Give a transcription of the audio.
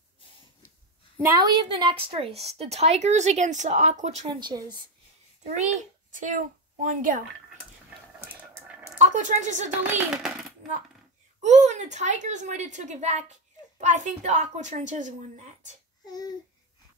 Now we have the next race, the Tigers against the Aqua Trenches. 3, 2, 1, go. Aqua Trenches at the lead. Ooh, and the Tigers might have took it back, but I think the Aqua Trenches won that.